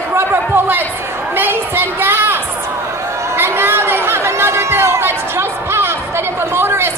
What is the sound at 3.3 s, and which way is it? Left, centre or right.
Chatter, right.